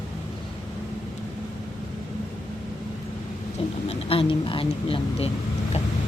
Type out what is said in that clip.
Ito naman, anim-anim lang din.